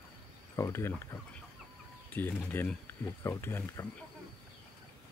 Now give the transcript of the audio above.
9 เดือนครับ ที่เห็นคือ 9 เดือนครับ